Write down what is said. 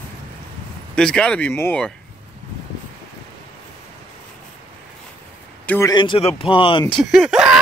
There's got to be more. Dude, into the pond.